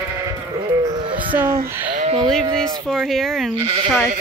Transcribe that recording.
So we'll leave these four here and try